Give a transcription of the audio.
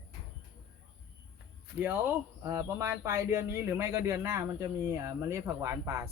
เดี๋ยวประมาณปลายเดือนนี้หรือไม่ก็เดือนหน้ามันจะมีเมล็ดผักหวานป่า